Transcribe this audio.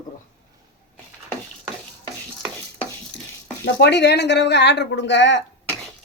இந்த பொடி வேணுங்கிறவங்க ஆர்டர் கொடுங்க.